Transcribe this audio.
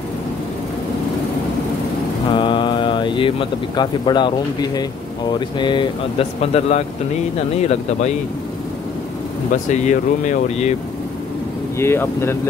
हाँ, ये मतलब काफ़ी बड़ा रूम भी है और इसमें 10-15 लाख तो नहीं लगता भाई। बस ये रूम है और ये अपने।